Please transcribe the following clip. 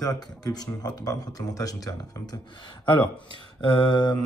كي باش نحط بعد نحط المونتاج نتاعنا، فهمت؟ Alors.